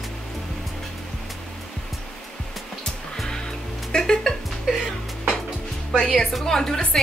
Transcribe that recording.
But yeah, so we're gonna do the